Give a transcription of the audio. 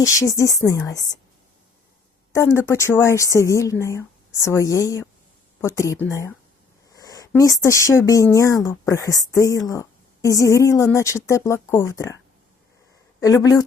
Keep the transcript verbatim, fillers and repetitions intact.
Що здійснилась. Там, де почуваєшся вільною, своєю, потрібною. Місто, що обійняло, прихистило і зігріло, наче тепла ковдра. Люблю.